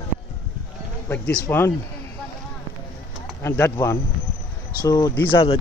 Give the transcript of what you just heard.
Like this one and that one. So these are the